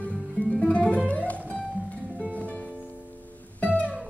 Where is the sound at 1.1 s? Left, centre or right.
Left.